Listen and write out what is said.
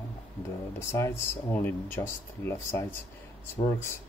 the sides, only just left sides it works.